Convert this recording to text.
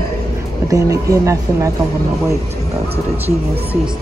But then again, I feel like I want to wait to go to the GNC.